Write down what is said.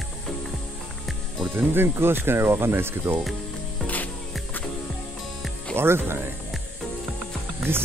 俺全然詳しくないからわかんないですけど、あれですかね。This